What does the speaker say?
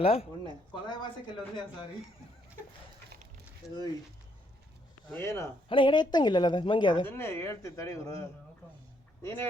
ಅಲ್ಲ. ಉಣ್ಣೆ. ಕೊಳವೆ ವಾಸಕ್ಕೆಲ್ಲ ಒಂದೇ ಸಾರಿ. ಏನು? ಅಣ್ಣ, ಎಡೆ ಎತ್ತಂಗಿಲ್ಲಲ್ಲ ಅದು ಮಂಗೆ ಅದು. ಅದನ್ನೇ ಹೇಳ್ತೀನಿ ತಡಿ ಗುರು, ನೀನೇ.